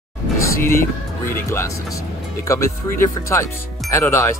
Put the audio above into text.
The Cdepe reading glasses. They come in three different types: anodized